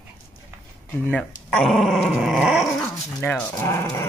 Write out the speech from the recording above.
No. No.